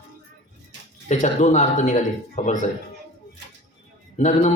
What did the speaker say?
त्याच्यात दोन अर्थ निघाले बाबासाहेब. नग्न.